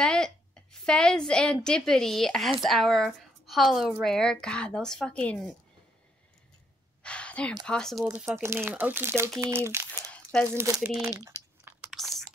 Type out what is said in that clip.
Fezandipiti as our holo rare. God, those fucking... They're impossible to fucking name. Okie dokie, Fezandipiti.